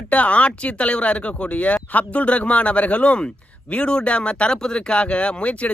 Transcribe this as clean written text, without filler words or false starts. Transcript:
ஆட்சி தலைவராக இருக்கக்கூடிய அப்துல் ரஹ்மான் அவர்களும் வீடூர் டேமை திறப்பதற்காக முயற்சி.